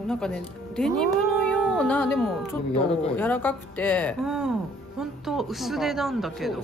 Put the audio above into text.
なんかね、デニムのような、でもちょっと柔らかくて、うん、本当薄手なんだけど。